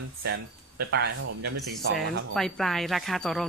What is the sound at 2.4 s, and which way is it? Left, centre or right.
Speech, centre.